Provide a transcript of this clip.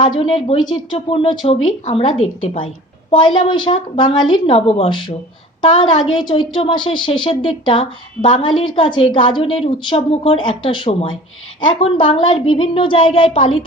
গাজনের বৈচিত্র্যপূর্ণ ছবি আমরা দেখতে পাই। পয়লা বৈশাখ বাঙালির নববর্ষ। তার আগে চৈত্র মাসের শেষের দিকটা বাঙালির কাছে গাজনের উৎসবমুখর একটা সময়। এখন বাংলার বিভিন্ন জায়গায় পালিত।